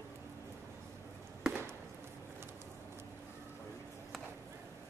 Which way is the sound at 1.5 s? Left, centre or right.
Right.